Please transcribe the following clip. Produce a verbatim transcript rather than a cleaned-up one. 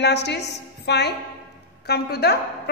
Last is five. Come to the.